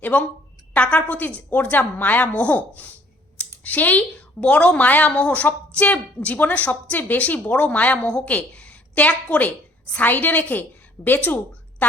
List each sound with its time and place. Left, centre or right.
0.0 s a woman's voice: left